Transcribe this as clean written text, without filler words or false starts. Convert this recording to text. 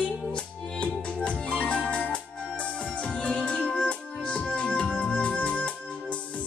世界，皆因我身。